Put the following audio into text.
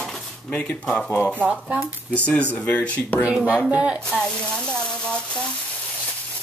Make it pop off. Vodka. This is a very cheap brand of vodka. You remember our vodka?